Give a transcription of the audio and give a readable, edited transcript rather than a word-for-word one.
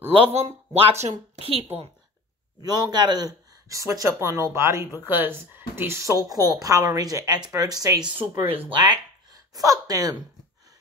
Love them, watch them, keep them. You don't gotta switch up on nobody because these so-called Power Ranger experts say Super is whack. Fuck them.